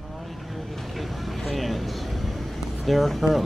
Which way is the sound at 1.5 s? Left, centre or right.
Centre.